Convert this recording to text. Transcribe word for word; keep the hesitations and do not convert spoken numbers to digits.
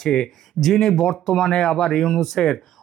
যিনি বর্তমানে আবার ইউনূসের।